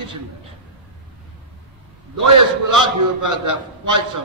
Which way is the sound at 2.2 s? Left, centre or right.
Right.